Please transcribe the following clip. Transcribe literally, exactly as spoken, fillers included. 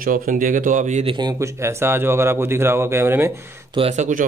Option दिया गया। तो आप ये देखेंगे कुछ ऐसा जो अगर आपको दिख रहा होगा कैमरे में, तो ऐसा कुछ।